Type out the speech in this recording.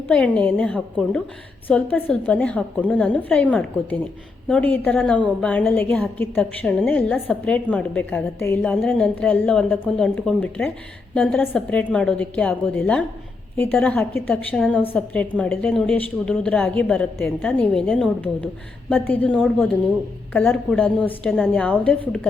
ಎಣ್ಣೆಯನ್ನೇ ಹಾಕ್ಕೊಂಡು ಸ್ವಲ್ಪ ಸ್ವಲ್ಪನೇ ಹಾಕ್ಕೊಂಡು ನಾನು ಫ್ರೈ ಮಾಡ್ಕೋತೀನಿ. ನೋಡಿ, ಈ ಥರ ನಾವು ಬಾಣಲೆಗೆ ಹಾಕಿದ ತಕ್ಷಣವೇ ಎಲ್ಲ ಸಪ್ರೇಟ್ ಮಾಡಬೇಕಾಗತ್ತೆ. ಇಲ್ಲಾಂದರೆ ನಂತರ ಎಲ್ಲ ಒಂದಕ್ಕೊಂದು ಅಂಟ್ಕೊಂಡ್ಬಿಟ್ರೆ ನಂತರ ಸಪ್ರೇಟ್ ಮಾಡೋದಕ್ಕೆ ಆಗೋದಿಲ್ಲ. ಈ ಥರ ಹಾಕಿದ ತಕ್ಷಣ ನಾವು ಸಪ್ರೇಟ್ ಮಾಡಿದರೆ ನೋಡಿ ಎಷ್ಟು ಉದುರುದ್ರಾಗಿ ಬರುತ್ತೆ ಅಂತ ನೀವೇನೇ ನೋಡ್ಬೋದು. ಮತ್ತು ಇದು ನೋಡ್ಬೋದು ನೀವು, ಕಲರ್ ಕೂಡ ಅಷ್ಟೇ. ನಾನು ಯಾವುದೇ ಫುಡ್.